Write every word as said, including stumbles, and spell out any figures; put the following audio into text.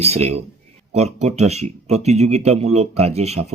শ্রেয়। কর্কট রাশি, প্রতিযোগিতামূলক কাজে সাফল্য।